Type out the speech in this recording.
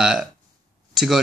To go